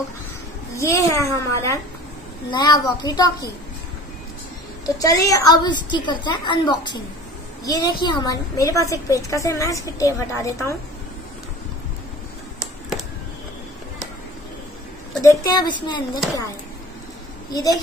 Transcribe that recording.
ये है हमारा नया वॉकी टॉकी। तो चलिए अब इसकी करते हैं अनबॉक्सिंग। ये देखिए मेरे पास एक पेचकस है, मैं इसकी टेप हटा देता हूँ। तो देखते हैं अब इसमें अंदर क्या है। ये देखिए।